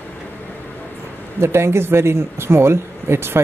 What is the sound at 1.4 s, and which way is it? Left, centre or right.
Speech, right.